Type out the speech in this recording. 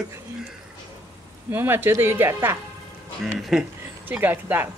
馍馍蒸的有点大，这个可大了。